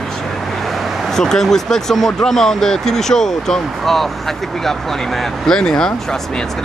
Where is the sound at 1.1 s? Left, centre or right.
Centre.